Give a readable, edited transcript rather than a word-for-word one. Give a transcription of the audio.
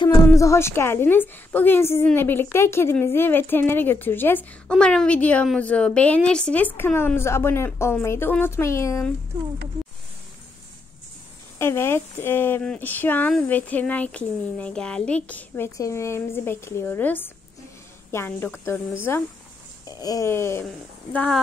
Kanalımıza hoş geldiniz. Bugün sizinle birlikte kedimizi veterinere götüreceğiz. Umarım videomuzu beğenirsiniz. Kanalımıza abone olmayı da unutmayın. Evet, şu an veteriner kliniğine geldik. Veterinerimizi bekliyoruz. Yani doktorumuzu. Daha